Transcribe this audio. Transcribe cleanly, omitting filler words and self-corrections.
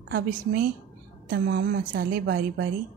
अब इसमें तमाम मसाले बारी बारी।